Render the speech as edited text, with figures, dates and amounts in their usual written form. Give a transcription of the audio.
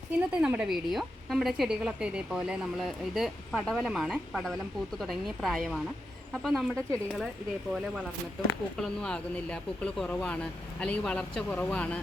ഇന്നത്തെ നമ്മുടെ വീഡിയോ, നമ്മുടെ ചെടികളൊക്കെ ഇതേപോലെ നമ്മൾ ഇത് പടവലമാണ്, പടവലം പൂത്ത് തുടങ്ങിയ പ്രായമാണ്. അപ്പോൾ നമ്മുടെ ചെടികൾ ഇതേപോലെ വളർന്നിട്ടും പൂക്കളൊന്നും ആകുന്നില്ല, പൂക്കൾ കുറവാണ് അല്ലെങ്കിൽ വളർച്ച കുറവാണ്.